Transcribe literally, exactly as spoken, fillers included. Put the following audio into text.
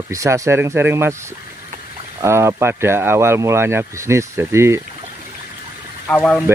Bisa sharing-sharing, Mas, uh, pada awal mulanya bisnis. Jadi Awal.